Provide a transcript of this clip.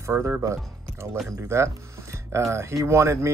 Further, but I'll let him do that. He wanted me